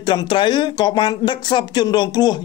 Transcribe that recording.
ត្រឹមត្រូវ ក៏បានដឹកសពជនរងគ្រោះ។